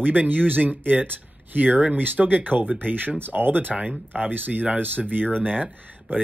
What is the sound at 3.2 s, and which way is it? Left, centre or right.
Speech, right.